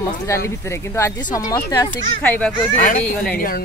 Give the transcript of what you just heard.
ସମସ୍ତେ ଜାଲି ଭିତରେ, କିନ୍ତୁ ଆଜି ସମସ୍ତେ ଆସିକି ଖାଇବାକୁ ଏଠି ରେଡି ହେଇଗଲେଣି।